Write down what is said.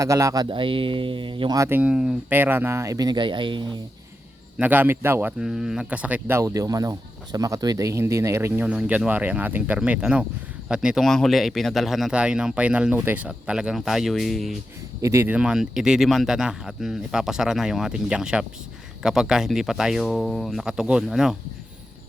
Tagalakad ay yung ating pera na ibinigay ay nagamit daw at nagkasakit daw di umano. Sa makatuwid ay hindi na i-renew noong January ang ating permit, ano. At nito nga huli ay pinadalhan na tayo ng final notice at talagang tayo ay ididemanda na at ipapasara na yung ating junk shops kapag ka hindi pa tayo nakatugon, ano.